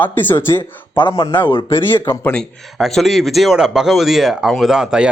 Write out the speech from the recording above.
Artist வச்சு படம் பண்ண ஒரு பெரிய கம்பெனி. ஆக்சுவலி விஜயோட பகவதியை அவங்க தான்.